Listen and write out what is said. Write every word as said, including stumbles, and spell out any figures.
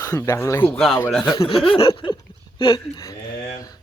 ดังเลย คุ้มค่าไปแล้ว แม่น